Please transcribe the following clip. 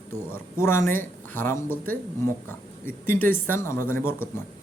তো আর কোরআনে হারাম বলতে মক্কা। এই তিনটে স্থান আমরা জানি বরকতময়।